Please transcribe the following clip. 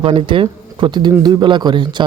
পানিতে প্রতিদিন দুই বেলা করে।